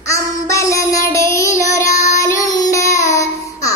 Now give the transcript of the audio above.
അമ്പലനടയിലൊരാളുണ്ട്.